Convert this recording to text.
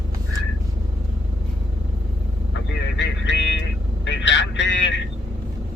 เอาพี่ 4 34